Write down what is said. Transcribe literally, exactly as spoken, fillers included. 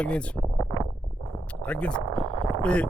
Tak więc, tak więc y,